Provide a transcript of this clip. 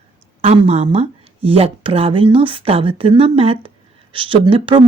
А мама, як правильно ставити намет, щоб не промокнути.